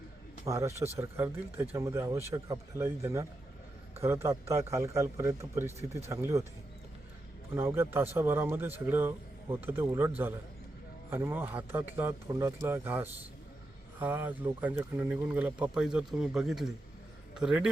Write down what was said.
महाराष्ट्र सरकार देईल, त्याच्यामध्ये आवश्यक आपल्यालाही देणार. खरं तर आत्ता कालपर्यंत परिस्थिती चांगली होती, पण अवघ्या तासाभरामध्ये सगळं होतं ते उलट झालं आणि मग हातातला तोंडातला घास हा आज लोकांच्याकडनं निघून गेला. पपई जर तुम्ही बघितली तर रेडी.